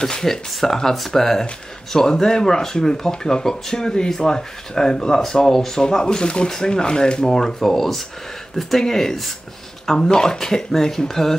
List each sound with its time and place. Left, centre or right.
0.0 s speech: centre